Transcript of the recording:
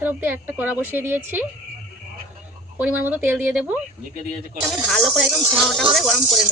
অব্দি একটা কড়া বসিয়ে দিয়েছি, পরিমাণ মতো তেল দিয়ে দেবো। আমি ভালো করে একদম ধোঁয়া ওটা করে গরম করে নেব।